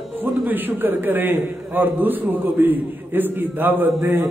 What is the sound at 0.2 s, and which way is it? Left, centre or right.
A man's voice, right.